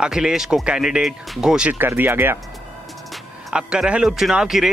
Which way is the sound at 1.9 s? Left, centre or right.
Right.